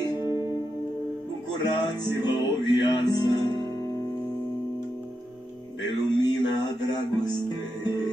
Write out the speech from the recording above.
Bucurați-vă o viață de lumina dragostei.